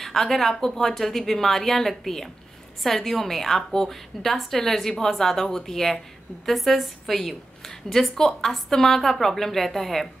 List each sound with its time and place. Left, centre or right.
0.0 s a woman's voice: centre